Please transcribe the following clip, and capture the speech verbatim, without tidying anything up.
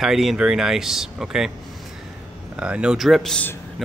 Tidy and very nice, okay? Uh, no drips, no.